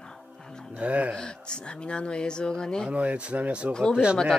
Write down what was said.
ねえ。津波のあの映像がね。あの津波はすごかったしね。神戸はまた。